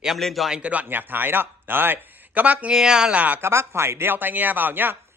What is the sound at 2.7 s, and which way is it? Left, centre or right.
Speech, centre.